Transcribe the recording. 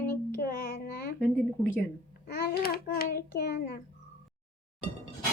എനിക്ക് വേണേ. എന്തിനു? കുടിക്കാനോ? അല്ല, കഴിക്കാനാ.